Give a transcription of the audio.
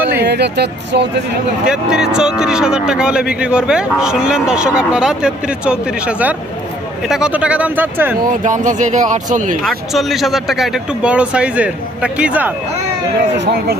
এটা 34। 33-34 হাজার টাকা হলে বিক্রি করবে। শুনলেন দর্শক আপনারা, 33-34 হাজার। এটা কত টাকা দাম চাচ্ছেন? ও দাম যাচ্ছে এটা 48। 48,000 টাকা। এটা একটু বড় সাইজের। এটা কি জাত? এটা হচ্ছে শঙ্কর।